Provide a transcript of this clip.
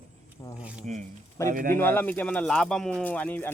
మరి దీనివల్ల మీకు ఏమైనా లాభము అని?